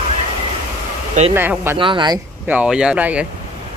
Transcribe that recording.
Tiệm này không bệnh ngon rồi. Rồi giờ đây rồi.